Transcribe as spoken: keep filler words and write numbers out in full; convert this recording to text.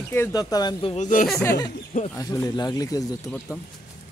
Case ধরতাম তো বুঝো। আসলে লাগলে কেস ধরতে পারতাম।